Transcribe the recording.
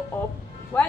Up. While